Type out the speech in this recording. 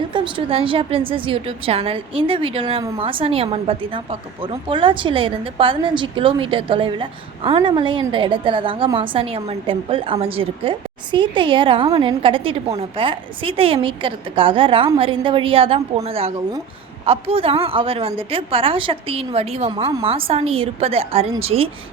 Welcomes to Dhanisha princess YouTube channel. இந்த வீடியோவில் நம்ம மாசாணி அம்மன் பற்றி தான் பார்க்க போகிறோம். பொள்ளாச்சியில் இருந்து 15 கிலோமீட்டர் தொலைவில் ஆனைமலை என்ற இடத்துல தாங்க மாசாணி அம்மன் டெம்பிள் அமைஞ்சிருக்கு. சீத்தையை ராவணன் கடத்திட்டு போனப்ப சீத்தையை மீட்கிறதுக்காக ராமர் இந்த வழியாக தான் போனதாகவும், அப்போதான் அவர் வந்துட்டு பராசக்தியின் வடிவமாக மாசாணி இருப்பதை அறிஞ்சு